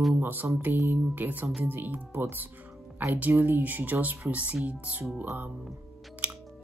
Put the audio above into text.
Or something, get something to eat, but ideally you should just proceed to.